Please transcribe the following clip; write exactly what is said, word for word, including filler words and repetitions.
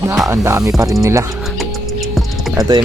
Ang dami pa rin nila. Ito yung